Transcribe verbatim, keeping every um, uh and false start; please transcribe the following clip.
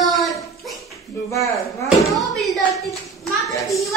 দুবাৰ। Builder. Yes.